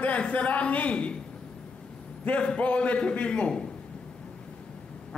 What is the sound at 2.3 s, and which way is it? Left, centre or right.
A man's voice, left.